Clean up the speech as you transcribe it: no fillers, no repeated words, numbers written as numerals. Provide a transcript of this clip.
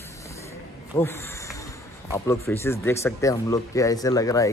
उफ, आप लोग फेसेस देख सकते हैं हम लोग के, ऐसे लग रहा है।